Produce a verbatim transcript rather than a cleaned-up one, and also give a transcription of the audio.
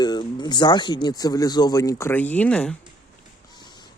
Західні цивілізовані країни.